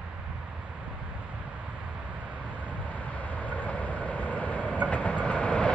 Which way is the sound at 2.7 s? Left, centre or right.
Left.